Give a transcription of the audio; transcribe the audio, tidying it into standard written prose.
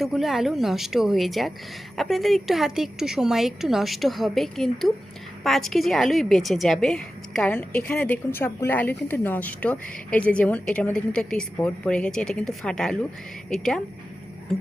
এতগুলো আলু নষ্ট হয়ে যাক। আপনাদের একটু হাতে একটু সময় একটু নষ্ট হবে, কিন্তু 5 কেজি আলুই বেঁচে যাবে। কারণ এখানে দেখুন সবগুলো আলু কিন্তু নষ্ট। এই যে যেমন এটার মধ্যে কিন্তু একটা স্পট পড়ে গেছে, এটা কিন্তু ফাটা আলু, এটা।